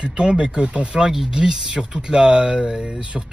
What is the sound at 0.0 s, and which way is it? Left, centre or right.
Speech, right.